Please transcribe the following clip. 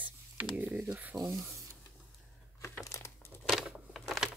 Beautiful.